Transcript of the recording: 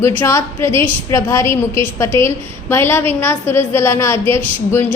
ગુજરાત પ્રદેશ પ્રભારી મુકેશ પટેલ, મહિલા વિંગના સુરત જિલ્લાના અધ્યક્ષ ગુંજા.